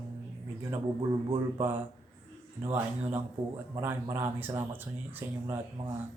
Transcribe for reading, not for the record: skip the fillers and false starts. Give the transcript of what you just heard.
Medyo nabubulbul pa, unawain nyo lang po at maraming maraming salamat sa inyong lahat mga.